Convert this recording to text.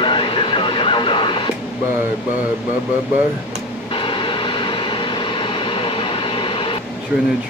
Bye, bye, bye, bye, bye. Trinity.